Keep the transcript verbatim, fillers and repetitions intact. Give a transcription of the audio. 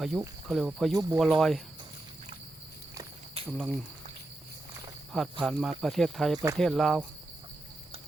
ายุเขาเรียกว่าพายุบัวลอย กำลัง พาดผ่านมาประเทศไทยประเทศลาว